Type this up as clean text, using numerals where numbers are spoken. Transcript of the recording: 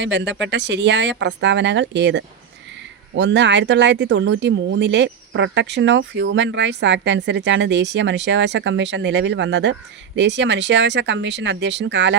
ബന്ധപ്പെട്ട ശരിയായ പ്രസ്താവനകൾ ഏത്? ഒന്ന്, 1993-ലെ Protection of Human Rights Act അനുസരിച്ചാണ് ദേശീയ മനുഷ്യാവകാശ കമ്മീഷൻ നിലവിൽ വന്നത്. ദേശീയ മനുഷ്യാവകാശ കമ്മീഷൻ അധ്യക്ഷൻ.